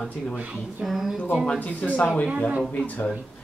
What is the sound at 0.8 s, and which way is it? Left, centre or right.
Speech, centre.